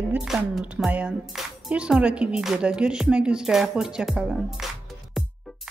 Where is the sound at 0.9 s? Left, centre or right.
Right.